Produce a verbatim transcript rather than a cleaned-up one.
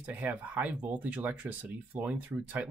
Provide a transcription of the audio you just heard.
To have high voltage electricity flowing through tightly